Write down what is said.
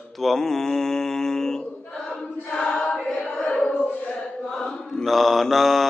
ತ್ವಂ ನಾನಾ.